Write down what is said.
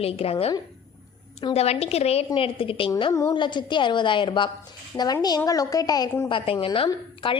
சொல்லிக்கிறாங்க. இந்த வண்டிக்கு ரேட்னு எடுத்துக்கிட்டிங்கன்னா 3,60,000 ரூபாய். இந்த வண்டி எங்கே லொக்கேட் ஆகிருக்குன்னு பார்த்தீங்கன்னா.